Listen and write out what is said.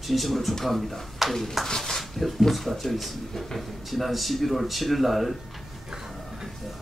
진심으로 축하합니다. 저기 포스터 저 있습니다. 지난 11월 7일 날.